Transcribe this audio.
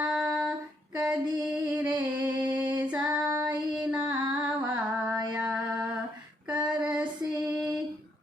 कधी रे जाईना वाया. करसी.